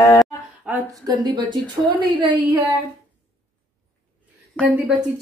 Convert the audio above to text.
आज गंदी बच्ची छो नहीं रही है, गंदी बच्ची।